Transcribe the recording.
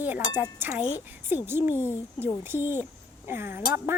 เราจะใช้สิ่งที่มีอยู่ที่ รอบบ้าน